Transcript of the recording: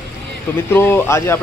તો મિત્રો, આજે આપણે